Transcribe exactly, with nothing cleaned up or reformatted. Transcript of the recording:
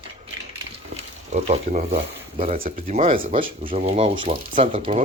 Отак іноді береться, підіймається, бачиш, вже волна ушла. Центр прогону.